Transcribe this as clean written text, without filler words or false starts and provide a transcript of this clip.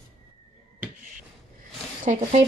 Take a paper.